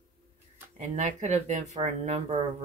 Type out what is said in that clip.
And that could have been for a number of